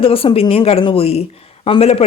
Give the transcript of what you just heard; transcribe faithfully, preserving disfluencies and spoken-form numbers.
ദിവസം പിന്നെയും കടന്നുപോയി. അമ്പലപ്പള്ളി.